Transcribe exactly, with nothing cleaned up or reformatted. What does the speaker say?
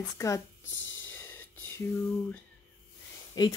It's got two eight.